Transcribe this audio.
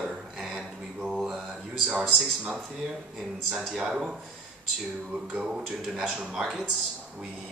And we will use our 6 months here in Santiago to go to international markets. We